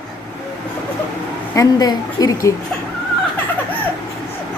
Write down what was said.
എന്തേ? ഇരിക്ക്.